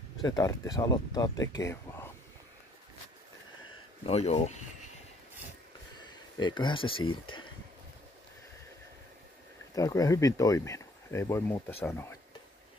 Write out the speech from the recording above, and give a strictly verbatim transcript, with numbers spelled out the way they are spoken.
Se tarvitsisi aloittaa tekemään vaan. No joo. Eiköhän se siitä. Tämä on kyllä hyvin toiminut. Ei voi muuta sanoa. Että.